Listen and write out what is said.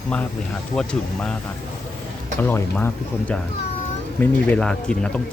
มากเลยฮะทั่วถึงมากอ่ะ อร่อยมากทุกคนจ้ะ ไม่มีเวลากินนะต้อง